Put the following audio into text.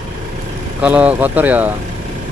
Kalau kotor ya.